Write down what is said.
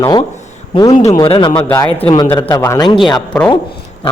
3 முறை நம்ம காயத்ரி மந்திரத்தை வணங்கி அப்புறம்.